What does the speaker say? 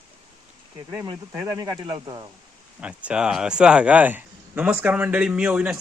खेकडे मिळतात थंयच आम्ही काठी लावतो. अच्छा, असं हा काय? नमस्कार मंडळी, मी अविनाश.